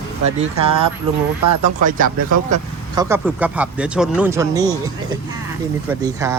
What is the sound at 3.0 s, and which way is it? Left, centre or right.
Speech, centre.